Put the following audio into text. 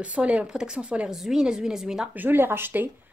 Solaire، protection solaire زوينة زوينة زوينة، je l'ai racheté.